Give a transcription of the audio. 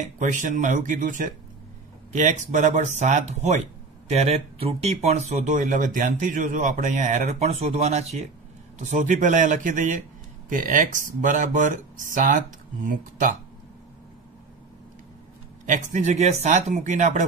ક્વેશ્ચનમાં એવું કીધું છે કે એક્સ બરાબર 7 હોય ત્યારે ત્રુટિ પણ શોધો. એટલે હવે ધ્યાનથી જોજો, આપણે અહીંયા એરર પણ શોધવાના છીએ. તો સૌથી પહેલા અહીંયા લખી દઈએ કે એક્સ બરાબર 7 મૂકતા, એક્સની જગ્યાએ 7 મૂકીને આપણે.